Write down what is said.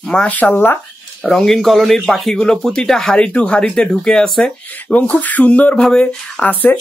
মাশাআল্লাহ, রঙিন কলোনির পাখিগুলো প্রতিটা হাড়ি টু হাড়িতে ঢুকে আছে এবং খুব সুন্দরভাবে আছে।